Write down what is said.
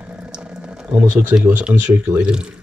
Almost looks like it was uncirculated.